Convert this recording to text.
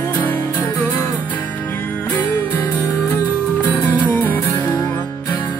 You.